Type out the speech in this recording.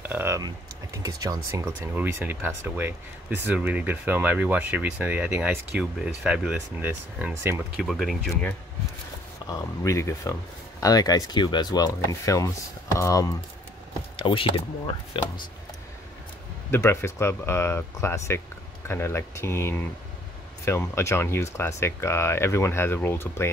I think it's John Singleton, who recently passed away. This is a really good film. I rewatched it recently. I think Ice Cube is fabulous in this, and the same with Cuba Gooding Jr. Really good film. I like Ice Cube as well in films. I wish he did more films. The Breakfast Club, a classic kind of like teen film, a John Hughes classic. Everyone has a role to play.